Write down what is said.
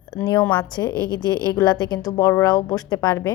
নিয়ম আছে, এই যে এগুলাতে কিন্তু বড়রাও বসতে পারবে।